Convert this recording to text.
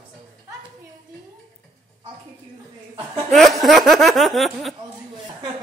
Hi, Candy. I'll kick you in the face. I'll do it.